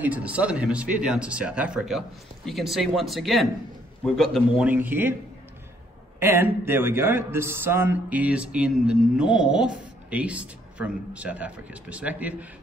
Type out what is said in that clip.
Into the southern hemisphere, down to South Africa, you can see once again, we've got the morning here, and there we go, the sun is in the northeast from South Africa's perspective.